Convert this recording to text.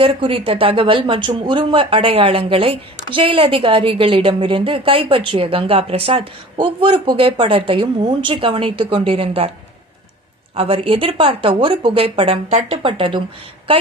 குறித்த தகவல் மற்றும் உருவ அடையாளங்களை ஜெயில் அதிகாரிகளிடமிருந்து கைப்பற்றிய கங்கா பிரசாத் ஒவ்வொரு புகைப்படத்தையும் ஊன்றி கவனித்துக் கொண்டிருந்தார். அவர் எதிர்பார்த்த ஒரு புகைப்படம் தட்டுப்பட்டதும்.